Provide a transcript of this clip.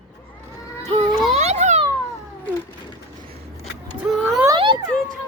Talha. Talha.